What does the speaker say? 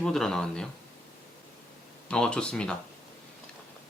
키보드라 나왔네요. 좋습니다.